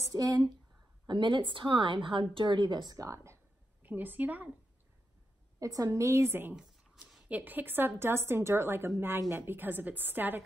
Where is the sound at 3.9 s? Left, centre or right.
Right.